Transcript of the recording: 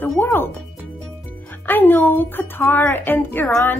The world. I know Qatar and Iran.